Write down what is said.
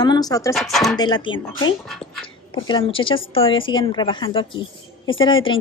Vámonos a otra sección de la tienda, ¿ok? Porque las muchachas todavía siguen rebajando aquí. Este era de